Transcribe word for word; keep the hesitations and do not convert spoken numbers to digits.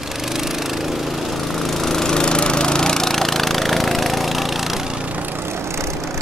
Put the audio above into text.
(no speech)